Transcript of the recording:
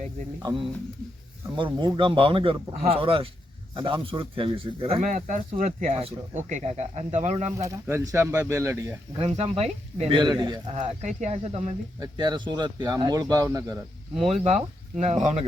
Exactly? આમ અમારું મૂળ ગામ ભાવનગર, સૌરાષ્ટ્ર, અને આમ સુરતથી આવીએ છીએ અત્યારે. તમે અત્યારે સુરતથી આવ્યા છો. ઓકે કાકા, અને તમારું નામ કાકા? ઘનશ્યામભાઈ બેલડિયા. ઘનશ્યામભાઈ બેલડિયા. હા, કઈથી આવ્યા છો તમે બી? અત્યારે સુરત થી, આમ મૂળ ભાવનગર જ. મોલ ભાવ ભાવનગર.